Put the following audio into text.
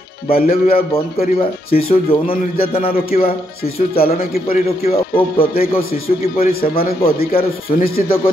ବାଲ୍ୟ ବିବାହ ବନ୍ଦ କରିବା, ଶିଶୁ ଯୌନ ନିର୍ଯାତନା ରୋକିବା, ଶିଶୁ ଚାଲାଣ କିପରି ରୋକିବା ଓ ପ୍ରତ୍ୟେକ ଶିଶୁ କିପରି ସେମାନଙ୍କ ଅଧିକାର ସୁନିଶ୍ଚିତ।